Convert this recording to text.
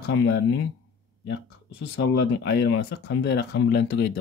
Raqamlardıń, yaq, usı sanlardıń ayırması qanday raqam bilan tugaydı?